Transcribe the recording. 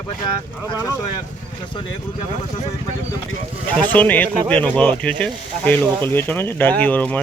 50, 601, 601 રૂપિયા, 601. 601 રૂપિયાનો ભાવ થયો છે. પહેલો વકલ વેચાણો છે ડાગીવાળો માલ.